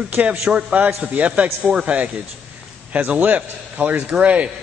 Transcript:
Cab short box with the FX4 package. Has a lift, color's gray.